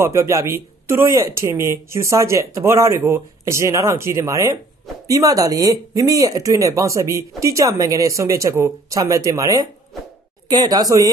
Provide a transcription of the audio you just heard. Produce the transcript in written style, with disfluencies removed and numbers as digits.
ပြောပြပြီး သူတို့ရဲ့အထင်မြင်ယူဆချက်သဘောထားတွေကို အရင်နားထောင်ကြည့်သင့်ပါတယ်။ပြီးမှသာလျှင် မိမိရဲ့အတွေးနဲ့ပေါင်းစပ်ပြီး တိကျမှန်ကန်တဲ့ဆုံးဖြတ်ချက်ကို ချမှတ်သင့်ပါတယ်။ကဲဒါဆိုရင်